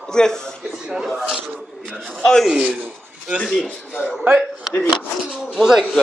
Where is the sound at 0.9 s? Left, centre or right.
Centre.